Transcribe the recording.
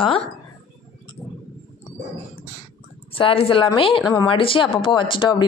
சாரீஸ் எல்லாமே நம்ம மடித்து அப்பப்போ வச்சுட்டோம்.